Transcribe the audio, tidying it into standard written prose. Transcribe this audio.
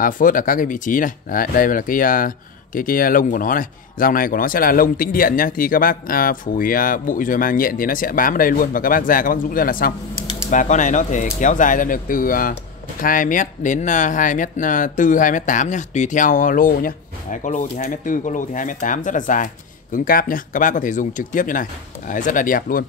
Phớt ở các cái vị trí này. Đấy, đây là cái lông của nó này. Dòng này của nó sẽ là lông tĩnh điện nhá. Thì các bác phủi bụi rồi màng nhện thì nó sẽ bám ở đây luôn, và các bác ra các bác rũ ra là xong. Và con này nó thể kéo dài ra được từ 2m đến 2m4, 2m8 nhá, tùy theo lô nhá. Đấy, có lô thì 2m4, có lô thì 2m8, rất là dài, cứng cáp nhá. Các bác có thể dùng trực tiếp như này. Đấy, rất là đẹp luôn.